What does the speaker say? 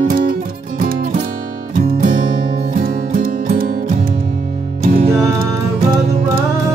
We got Run.